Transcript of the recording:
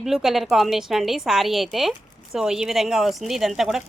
Blue colour combination అండి శారీ అయితే. So ఈ విధంగా వస్తుంది. ఇదంతా కూడా.